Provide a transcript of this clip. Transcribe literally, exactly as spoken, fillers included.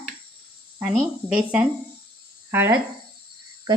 आणि बेसन, हळद.